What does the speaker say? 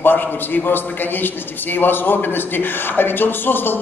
Башни, все его остроконечности, все его особенности. А ведь он создал